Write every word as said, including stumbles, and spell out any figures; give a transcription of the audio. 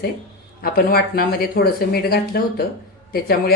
आपण वाटणामध्ये थोडंसं मीठ घातलं होतं, त्याच्यामुळे.